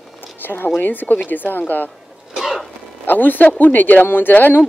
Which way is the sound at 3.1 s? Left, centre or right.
Left.